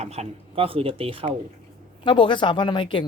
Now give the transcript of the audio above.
3,000ก็คือจะตีเข้า แล้วบวกแค่3,000ทำไมเก่ง